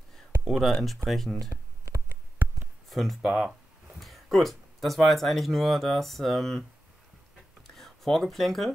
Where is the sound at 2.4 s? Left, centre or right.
Right.